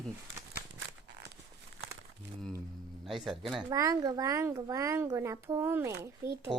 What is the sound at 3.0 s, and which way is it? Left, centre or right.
Speech, centre.